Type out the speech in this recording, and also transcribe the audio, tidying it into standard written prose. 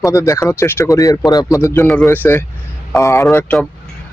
আপনাদের দেখানোর চেষ্টা করি। এরপরে আপনাদের জন্য রয়েছে আরো একটা।